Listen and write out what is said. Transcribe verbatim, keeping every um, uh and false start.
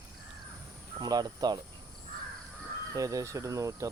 നമ്മുടെ അടുത്ത ആൾ ഏകദേശം ഒരു നൂറ്റ.